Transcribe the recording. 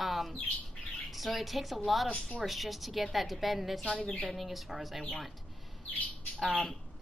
So it takes a lot of force just to get that to bend, and it's not even bending as far as I want.